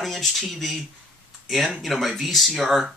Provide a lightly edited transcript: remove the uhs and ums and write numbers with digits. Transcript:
20-inch TV and, you know, my VCR.